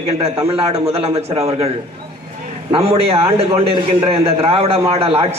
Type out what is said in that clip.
இருக்கின்ற தமிழ்நாடு முதலமைச்சர் அவர்கள் நம்முடைய ஆண்டு கொண்டிருக்கின்ற இந்த திராவிட மாடல் ஆட்சி.